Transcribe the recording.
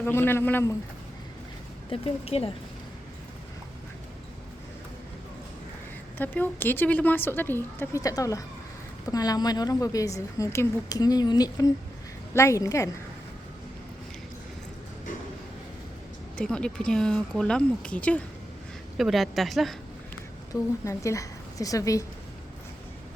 Bangunan lama-lama. Tapi okey lah. Tapi okey je bila masuk tadi. Tapi tak tahulah. Pengalaman orang berbeza. Mungkin bookingnya unit pun lain kan. Tengok dia punya kolam okey je. Dia pada atas lah. Tu nantilah kita survey.